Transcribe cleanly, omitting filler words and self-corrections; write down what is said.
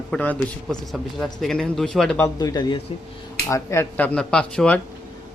Output আমরা 225-26 রাখছি। এখানে এখন 200 ওয়াটের বাল্ব দুইটা দিয়েছি, আর একটা আপনার 500 ওয়াট।